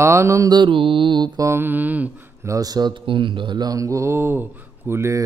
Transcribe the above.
Anandarupam Lasat Kundalango Kule.